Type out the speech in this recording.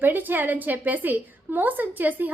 పెళ్లి చేయాలని చెప్పేసి మోసం చేసి.